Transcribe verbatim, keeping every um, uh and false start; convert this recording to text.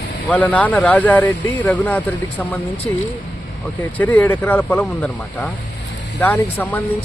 వాళ్ళ నాన్న రాజారెడ్డి రఘునాథ్ రెడ్డికి సంబంధించి ఓకే చెరి ఏడు ఎకరాల పొలం ఉందన్నమాట. దానికి సంబంధించి.